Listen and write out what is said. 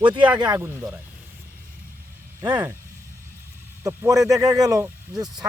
অতি আগে আগুন ধরায়। হ্যাঁ, তো পরে দেখা গেল যে।